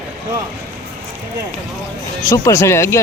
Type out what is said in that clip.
Super સણિયા 11.